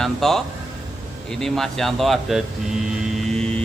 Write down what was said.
Yanto. Ini Mas Yanto ada di